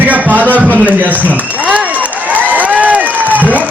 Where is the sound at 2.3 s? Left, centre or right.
Right.